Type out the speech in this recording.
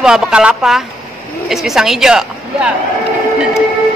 Bawa bekal apa? Es pisang hijau. Iya.